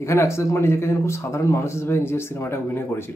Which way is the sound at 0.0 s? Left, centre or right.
Left.